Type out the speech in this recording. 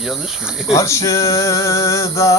Yanlış gibi. Karşıda.